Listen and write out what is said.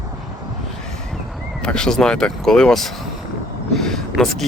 Так що знаєте, коли вас наскільки.